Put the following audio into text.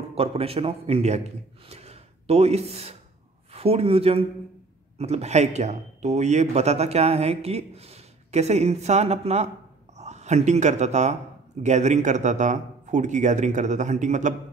Corporation of India की। तो इस फूड म्यूजियम मतलब है क्या, तो ये बताता क्या है कि कैसे इंसान अपना हंटिंग करता था, गैदरिंग करता था, फूड की गैदरिंग करता था। हंटिंग मतलब।